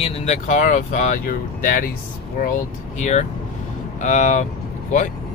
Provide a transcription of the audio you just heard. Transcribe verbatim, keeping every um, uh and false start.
In the car of uh, your daddy's world here. Uh, what?